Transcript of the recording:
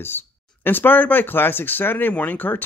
Inspired by classic Saturday morning cartoons.